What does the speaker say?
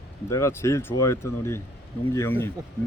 내가 제일 좋아했던 우리 용기 형님.